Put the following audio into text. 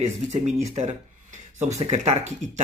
Jest wiceminister, są sekretarki i